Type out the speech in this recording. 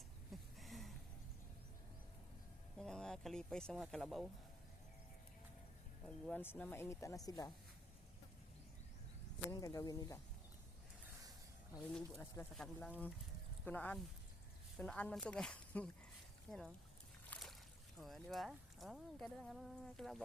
Yan ang mga kalipay sa mga kalabaw. Pag once na mainita na sila, yan ang gagawin nila. Maliligo na sila sa kanilang tunaan. Tunaan man to, guys. Yan o. Oh, di ba? Oh, ang ganda ng ano ng mga kalabaw.